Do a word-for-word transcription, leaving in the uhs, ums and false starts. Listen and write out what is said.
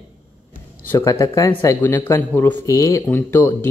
So katakan saya gunakan huruf A untuk.